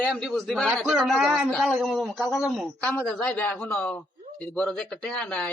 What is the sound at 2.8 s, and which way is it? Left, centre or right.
Speech, centre.